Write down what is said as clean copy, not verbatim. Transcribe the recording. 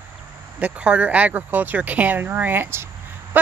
The Carter Agriculture Cannon Ranch.